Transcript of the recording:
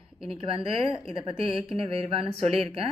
இன்னைக்கு வந்து இதை பற்றி ஏற்கனவே விரிவான சொல்லியிருக்கேன்.